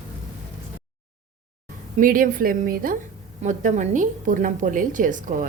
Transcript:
Medium flame మీద మొత్తం అన్నీ పూర్ణం పోలీలు చేసుకోవాలి.